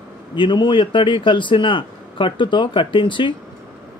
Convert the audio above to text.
ఇనుము ఇత్తడి కలిసిన కట్టుతో కట్టించి.